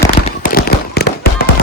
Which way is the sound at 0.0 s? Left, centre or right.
Centre.